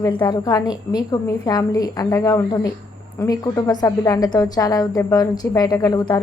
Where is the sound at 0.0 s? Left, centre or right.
Centre.